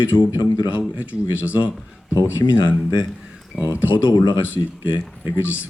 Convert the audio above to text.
좋은 평들을 해주고 계셔서 더욱 힘이 나는데 더더 올라갈 수 있게 에그지스.